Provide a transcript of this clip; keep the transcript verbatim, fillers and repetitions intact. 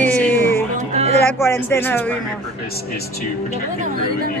Sí, de la cuarentena lo vimos. Purpose is to protect the crew.